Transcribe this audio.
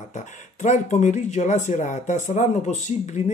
Tra il pomeriggio e la serata saranno possibili